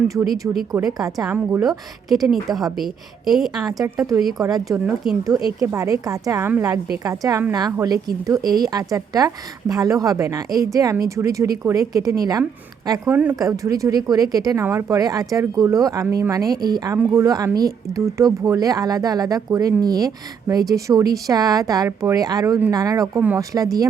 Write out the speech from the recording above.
ঝুড়ি ঝুড়ি করে কাঁচা আমগুলো কেটে নিতে হবে। এই আচারটা তৈরি করার জন্য কিন্তু একেবারে কাঁচা আম লাগবে। কাঁচা আম না হলে কিন্তু এই আচারটা ভালো হবে না। এই যে আমি ঝুড়ি ঝুড়ি করে কেটে নিলাম। এখন ঝুড়ি ঝুড়ি করে কেটে নেওয়ার পরে আচারগুলো আমি মানে এই আমগুলো আমি দুটো ভোলে আলাদা আলাদা করে নিয়ে এই যে সরিষা, তারপরে আরও নানা রকম মশলা দিয়ে।